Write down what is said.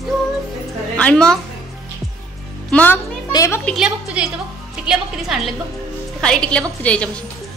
आणि मग मग ते बघ टिकल्या बघ तुझ्या इथं बघ, टिकल्या बघ किती सांडलेत बघ, ते खाली टिकल्या बघ तुझ्या याच्यापाशी.